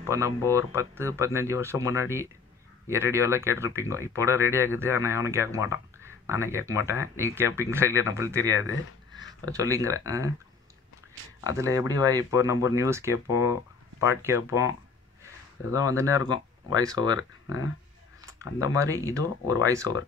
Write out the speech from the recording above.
இப்போ நம்ம ஒரு 10-15 வருஷம் முன்னாடி ரேடியோலாம் கேட்டிருப்பீங்க. இப்போ கூட ரேடியோ இருக்குது, ஆனால் எவனும் கேட்க மாட்டான். நானே கேட்க மாட்டேன், நீங்கள் கேட்பீங்களா இல்லையா நம்மளுக்கு தெரியாது, சொல்லிங்கிறேன். அதில் எப்படி இப்போ நம்ம நியூஸ் கேட்போம், பாட்டு கேட்போம், இதுதான் வந்துன்னே இருக்கும் வாய்ஸ் ஓவர். அந்த மாதிரி இதுவும் ஒரு வாய்ஸ் ஓவர்.